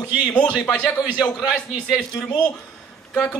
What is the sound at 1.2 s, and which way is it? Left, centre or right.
Speech, centre.